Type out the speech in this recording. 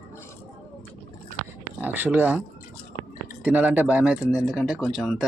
యాక్చువల్గా తినాలంటే భయం అవుతుంది, ఎందుకంటే కొంచెం అంత.